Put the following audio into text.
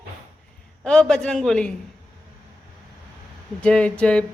ઓ બજરંગબલી, જય જય.